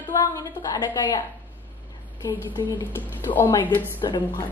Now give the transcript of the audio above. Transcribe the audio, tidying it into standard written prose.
Tuang ini tuh ada kayak gitunya dikit gitu. Oh my God, itu ada muka.